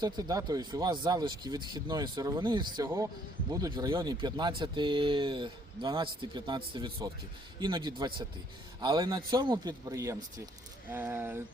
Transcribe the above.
Да, то есть у вас залишки від вхідної сировини всього будуть в районі 15, 12-15%, іноді 20%. Але на цьому підприємстві.